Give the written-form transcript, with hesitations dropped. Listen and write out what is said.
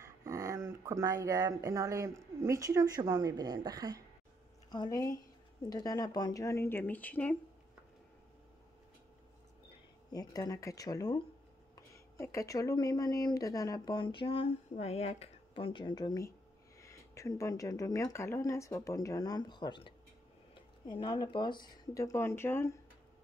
که من اینال میچینم، شما می‌بینین بخیر. حالی دو دانه بانجان اینجا میچینیم، یک دانه کچالو، یک کچالو می‌مانیم، دو دانه بانجان و یک بانجان رومی، چون بانجان رومی ها کلان است و بانجان هم خورد. اینال باز دو بانجان.